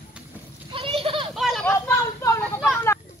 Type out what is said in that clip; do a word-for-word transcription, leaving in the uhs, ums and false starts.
Oh, Paul, Paul, Paul.